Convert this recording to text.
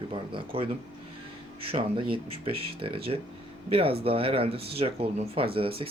Bir bardağa koydum. Şu anda 75 derece. Biraz daha herhalde sıcak olduğunu farz edersek.